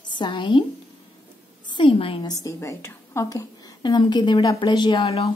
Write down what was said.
Sine C minus D by 2. Okay, നമുക്കിതിവിടെ apply ചെയ്യാമല്ലോ.